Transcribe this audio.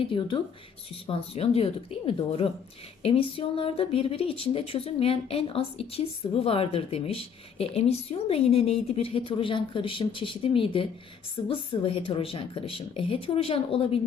Diyorduk? Süspansiyon diyorduk, değil mi? Doğru. Emülsiyonlarda birbiri içinde çözünmeyen en az iki sıvı vardır demiş. Emülsiyon da yine neydi? Bir heterojen karışım çeşidi miydi? Sıvı sıvı heterojen karışım. Heterojen olabilmesi